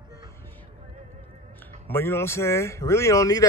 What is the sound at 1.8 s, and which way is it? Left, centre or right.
Speech, centre.